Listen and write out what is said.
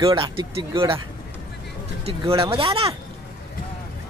गोड़ा टिक टिक गोड़ा टिक टिक गोड़ा, मजा आ रहा।